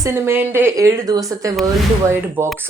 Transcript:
സിനിമേന്റെ 7 ദിവസത്തെ world wide box